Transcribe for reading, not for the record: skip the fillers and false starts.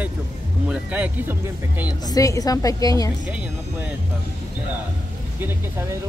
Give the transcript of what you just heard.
Como las calles aquí son bien pequeñas también. Sí, son pequeñas. Son pequeñas, no puede tan siquiera. Tiene que saber.